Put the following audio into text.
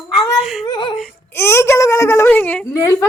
এই গেল গেল গেল ভেঙে। নেল।